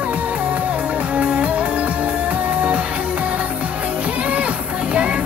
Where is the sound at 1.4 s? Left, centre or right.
Right.